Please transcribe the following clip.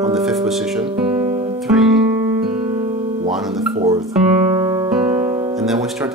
On the fifth position, 3, 1 on the fourth, and then we start.